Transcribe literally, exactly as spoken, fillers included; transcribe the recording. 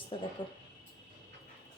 দেখো।